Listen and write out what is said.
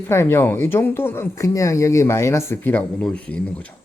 prime 0 이 정도는 그냥 여기 마이너스 b라고 놓을 수 있는 거죠.